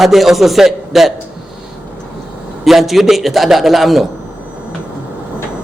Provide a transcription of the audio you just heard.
Mahathir also said that yang cerdik dah tak ada dalam UMNO.